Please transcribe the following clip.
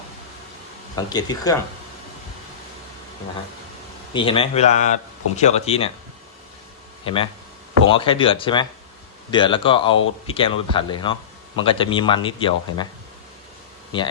สังเกตที่เครื่อง นะฮะ นี่เห็นไหมเวลาผมเคี่ยวกะทิเนี่ย เห็นไหมผมเอาแค่เดือดใช่ไหม เดือดแล้วก็เอาพริกแกงลงไปผัดเลยเนาะมันก็จะมีมันนิดเดียวเห็นไหม เนี่ย